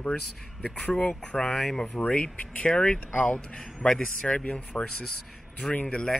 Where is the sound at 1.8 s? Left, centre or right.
Left.